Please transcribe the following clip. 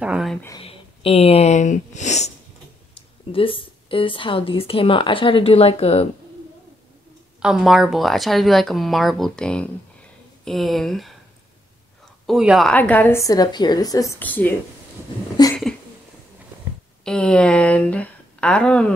Time. And this is how these came out. I try to do like a marble. I try to do like a marble thing. And oh y'all, I gotta sit up here. This is cute. And I don't